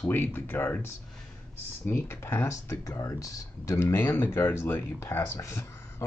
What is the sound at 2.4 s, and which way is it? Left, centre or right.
Speech, left.